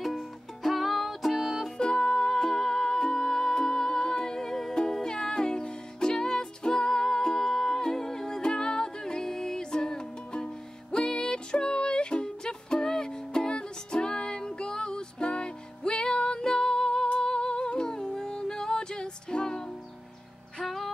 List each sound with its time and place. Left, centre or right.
0.7 s music: centre
1.8 s music: centre
20.6 s music: centre